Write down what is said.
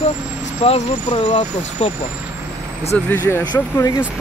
Спазва правилата, стопа за движение, защото ако не ги